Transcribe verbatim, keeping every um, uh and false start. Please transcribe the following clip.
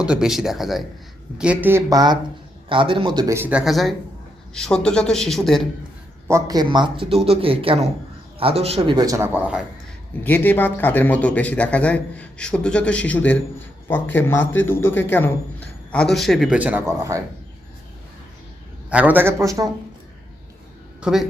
মধ্যে বেশি দেখা যায়? গেটে বাত কাদের মধ্যে বেশি দেখা যায়? সদ্যজাত শিশুদের পক্ষে মাতৃদুগ্ধকে কেন আদর্শ বিবেচনা করা হয়? গেটে বাত কাদের মধ্যে বেশি দেখা যায়? সদ্যজাত শিশুদের পক্ষে মাতৃদুগ্ধকে কেন আদর্শে বিবেচনা করা হয়? এগারো দাগের প্রশ্ন খুবই।